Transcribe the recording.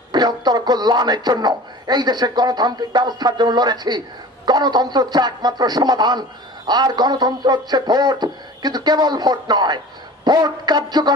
বৃহত্তর কল্যাণের জন্য, এই দেশের গণতান্ত্রিক ব্যবস্থার জন্য লড়েছি। গণতন্ত্র হচ্ছে একমাত্র সমাধান, আর গণতন্ত্র হচ্ছে ভোট, কিন্তু কেবল ভোট নয়, ভোট কার্যকর।